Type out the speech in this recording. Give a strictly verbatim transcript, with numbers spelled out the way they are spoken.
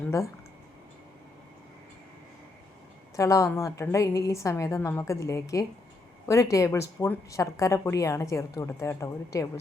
തിള വന്നിട്ടുണ്ട്. ഇനി ഈ സമയത്ത് നമുക്കിതിലേക്ക് ഒരു ടേബിൾ സ്പൂൺ ശർക്കര പൊടിയാണ് ചേർത്ത് കൊടുത്തത് കേട്ടോ. ഒരു ടേബിൾ.